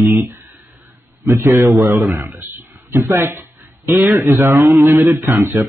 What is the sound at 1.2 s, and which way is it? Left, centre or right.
A man's voice, right.